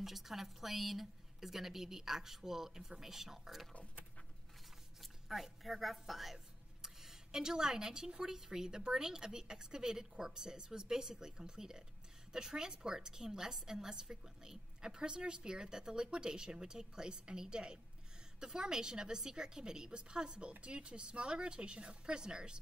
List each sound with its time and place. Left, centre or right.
0.0 s speech: centre
5.0 s a woman's voice: centre